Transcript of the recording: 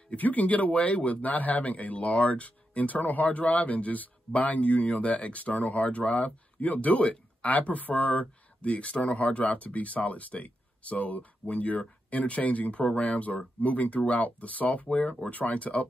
If you can get away with not having a large internal hard drive and just buying you that external hard drive, do it. I prefer the external hard drive to be solid state. So when you're interchanging programs or moving throughout the software or trying to